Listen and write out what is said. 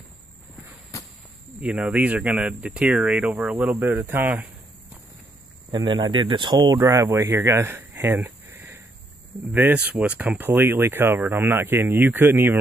You know, these are gonna deteriorate over a little bit of time. And then I did this whole driveway here, guys, and this was completely covered. I'm not kidding. You couldn't even